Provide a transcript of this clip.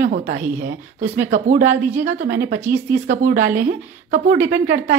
होता ही है। तो इसमें कपूर डाल दीजिएगा। तो मैंने 25-30 कपूर डाले हैं। कपूर डिपेंड करता